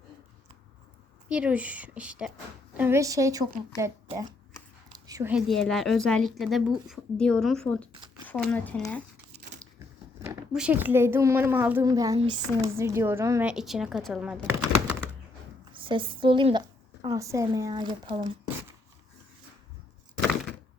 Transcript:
Bir ruj işte. Ve şey çok mutlu etti. Şu hediyeler, özellikle de bu Dior'un fondöteni. Bu şekildeydi. Umarım aldığımı beğenmişsinizdir diyorum ve içine katalım hadi. Sessiz olayım da ASMR yapalım.